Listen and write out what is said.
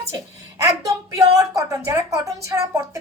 আছে? একদম pure cotton, যারা কটন ছাড়া পরতে